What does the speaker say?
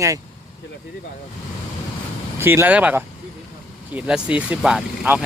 ไง ขีดละ 40 บาทครับ ขีดละจักบาทก่อน ขีดละ 40 บาท เอาให้